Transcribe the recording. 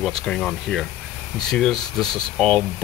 What's going on here? You see this? This is all.